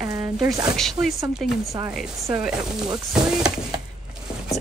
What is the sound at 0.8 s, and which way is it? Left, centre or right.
Speech, centre.